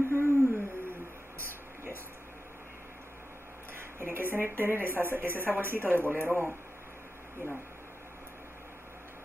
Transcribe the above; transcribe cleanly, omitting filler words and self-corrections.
Yes. Tiene que tener ese saborcito de bolero.